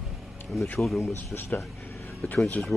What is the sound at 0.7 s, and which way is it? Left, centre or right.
Speech, centre.